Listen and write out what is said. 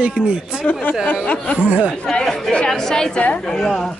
Zeker niet. Zo. Ja, de site, hè? Ja.